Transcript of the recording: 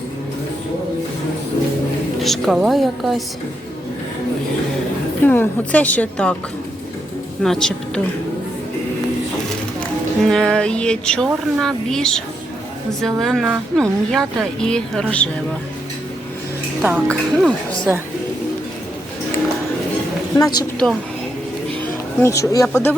Шкала якась. Ну, оце ще так, начебто. Є чорна, біж, зелена, ну, м'ята і рожева. Так, ну все. Начебто нічого. Я подивилася.